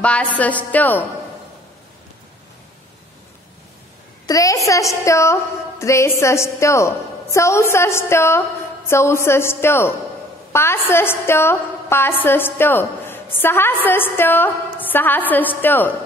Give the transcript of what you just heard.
62, 63, 63, 64, 64, 65, 65, 66, 66.